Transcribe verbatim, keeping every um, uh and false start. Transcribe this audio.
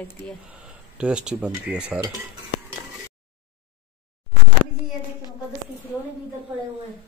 लगती है, टेस्टी बनती है सर। अभी जी ये देखिए मुकद्दस के खिलौने भी इधर पड़े हुए हैं।